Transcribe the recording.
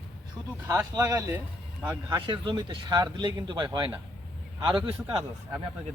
শুধু ঘাস লাগাইলে বা ঘাসের জমিতে সার দিলে কিন্তু ভাই হয় না, আরও কিছু কাজ আছে, আমি আপনাকে।